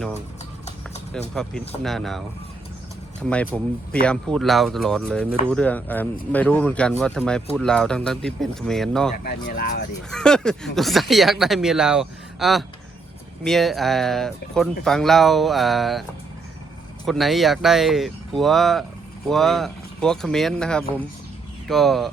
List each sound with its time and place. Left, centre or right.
1.3 s speech: centre
3.2 s speech: centre
9.2 s speech: left
10.1 s speech: centre
17.1 s speech: centre